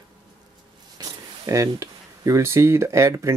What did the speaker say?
And you will see the add print.